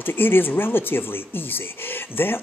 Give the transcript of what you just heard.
It is relatively easy. There